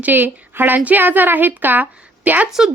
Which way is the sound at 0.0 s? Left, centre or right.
Right.